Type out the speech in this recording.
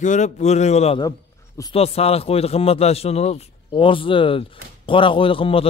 Ko'rib o'rnak oladi. Ustoz sariq qo'yni qimmatlashishini, orzu qora qo'yni qimmatlash.